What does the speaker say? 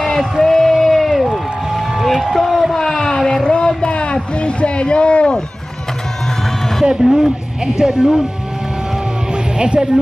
Sí. Y toma de ronda, sí señor. Ese blunt, ese blunt, ese blunt.